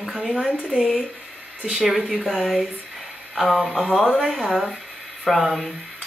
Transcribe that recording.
I'm coming on today to share with you guys a haul that I have from